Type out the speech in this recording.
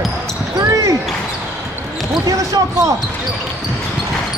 3. 14 on the shot clock.